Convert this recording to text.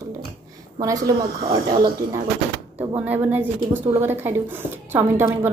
বনাইছিলোঁ মই ঘৰতে অলপ দিন আগতে। তো বনাই বনাই যি টি বস্তুৰ লগতে খাই দিওঁ, চাওমিন তাওমিন।